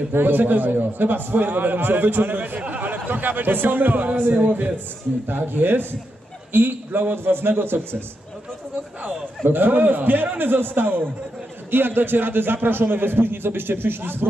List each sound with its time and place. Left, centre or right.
0.1 s a man's voice: right
5.2 s a man's voice: right
9.5 s a man's voice: right